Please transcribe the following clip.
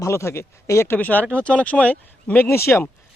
ভালো থাকে, এই একটা বিষয়। আরেকটা হচ্ছে অনেক সময় ম্যাগনেসিয়াম।